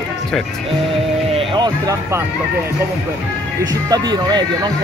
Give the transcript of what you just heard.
Certo. Oltre al fatto che comunque il cittadino medio non